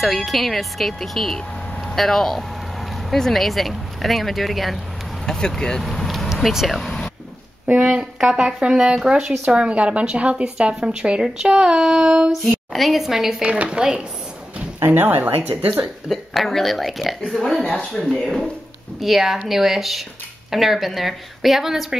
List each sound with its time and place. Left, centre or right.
0.0 s speech: centre
5.2 s speech: centre
7.6 s speech: right
7.9 s speech: centre
12.1 s speech: right
12.7 s speech: centre
13.4 s speech: right
15.0 s speech: right
16.1 s speech: centre